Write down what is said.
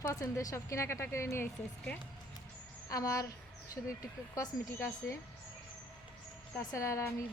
পছন্দের সব কেনাকাটা করে নিয়ে এসেছি আজকে। আমার শুধু একটু কসমেটিক আছে, তাছাড়া আর আমি।